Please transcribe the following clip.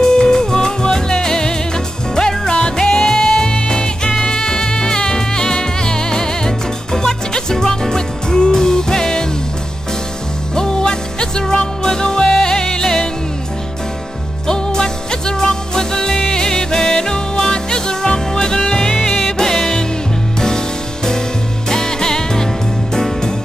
Where are they at? What is wrong with grooving? What is wrong with wailing? What is wrong with living? What is wrong with living?